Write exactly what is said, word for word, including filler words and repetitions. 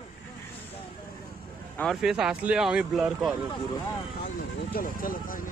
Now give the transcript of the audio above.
আমার ফেস আসলেও আমি ব্লার করবো পুরো। চলো চলো।